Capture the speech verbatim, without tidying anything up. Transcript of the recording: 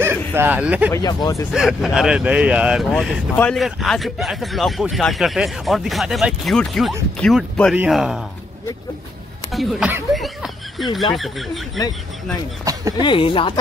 साले भैया बहुत स्मार्ट। अरे नहीं यार, बहुत। फाइनली आज के प्यारे से ब्लॉग को स्टार्ट करते हैं और दिखाते हैं भाई cute cute cute परियां। नहीं नहीं ये हिलाता।